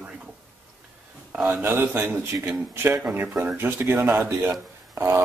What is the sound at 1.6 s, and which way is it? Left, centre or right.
A man's voice, right.